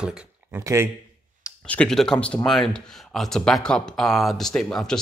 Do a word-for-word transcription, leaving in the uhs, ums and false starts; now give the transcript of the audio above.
Okay. Scripture that comes to mind uh, to back up uh, the statement I've just